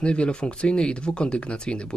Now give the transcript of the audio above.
Wielofunkcyjny i dwukondygnacyjny.